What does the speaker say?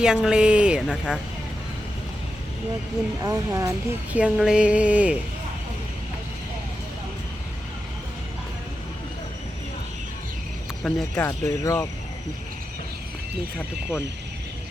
ยงเลนะคะ มากินอาหารที่เคียงเล บรรยากาศโดยรอบ นี่ค่ะทุกคน